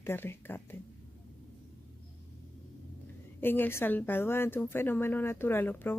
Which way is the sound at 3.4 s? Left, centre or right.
Centre.